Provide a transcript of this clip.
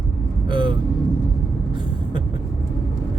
เออ